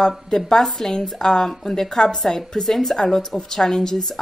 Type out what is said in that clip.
The bus lanes on the curbside presents a lot of challenges.